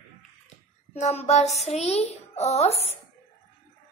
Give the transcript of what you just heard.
Number 3, Earth.